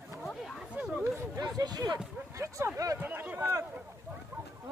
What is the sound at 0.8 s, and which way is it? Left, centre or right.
Chatter, right.